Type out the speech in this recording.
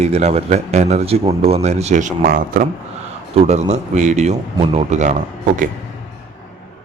രീതിയിൽ അവരുടെ എനർജി കൊണ്ടുവന്നതിന് ശേഷം മാത്രം തുടർന്ന് വീഡിയോ മുന്നോട്ട് കാണാം. ഓക്കെ.